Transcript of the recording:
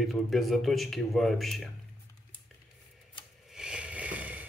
Без заточки вообще.